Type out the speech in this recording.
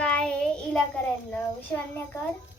काय आहे, हिला करायला लावू. शिवन्या कर.